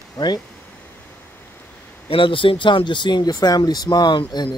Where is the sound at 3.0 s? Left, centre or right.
Left.